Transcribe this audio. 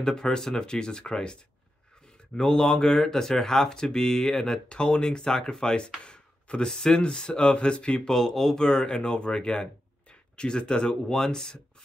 The person of Jesus Christ. No longer does there have to be an atoning sacrifice for the sins of his people over and over again. Jesus does it once.